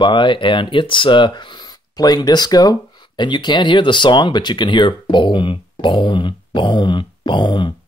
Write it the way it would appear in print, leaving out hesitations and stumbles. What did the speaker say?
by, and it's playing disco, and you can't hear the song, but you can hear boom, boom, boom, boom.